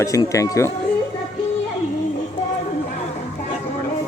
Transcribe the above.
Watching. Thank you.